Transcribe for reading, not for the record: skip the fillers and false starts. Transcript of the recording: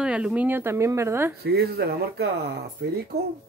De aluminio también, ¿verdad? Sí, es de la marca Perico.